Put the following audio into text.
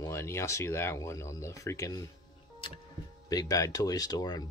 One. Y'all see that one on the freaking Big Bad Toy Store on